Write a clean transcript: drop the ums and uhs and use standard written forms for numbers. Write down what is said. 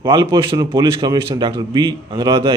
Wall పోస్టర్ను police commissioner doctor B Anuradha.